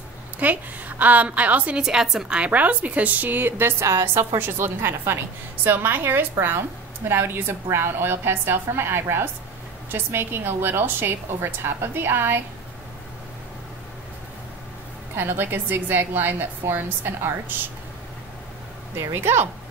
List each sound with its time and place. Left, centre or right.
0.4 s a woman's voice: right
1.8 s a woman's voice: centre; by 12.4 s right
15.1 s a woman's voice: right
18.9 s a woman's voice: right